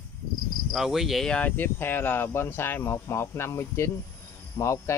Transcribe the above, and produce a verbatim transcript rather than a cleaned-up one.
Rồi quý vị ơi, tiếp theo là bonsai một một năm mươi chín, một cây.